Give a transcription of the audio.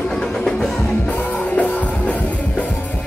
(no speech)